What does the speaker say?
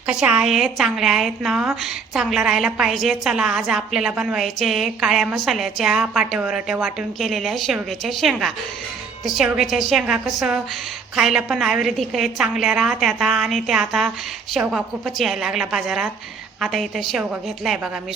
कशा आहेत? चांगल्या आहेत ना? चांगलं राहायला पाहिजे. चला, आज आपल्याला बनवायचे काळ्या मसाल्याच्या पाटेवरट्या वाटून केलेल्या शेवग्याच्या शेंगा. तर शेवग्याच्या शेंगा कसं खायला पण आयुर्वेदिक आहे, चांगल्या राहत्या आता. आणि ते आता शेवगा खूपच यायला लागला बाजारात. आता इथं शेवगा घेतला आहे बघा मी.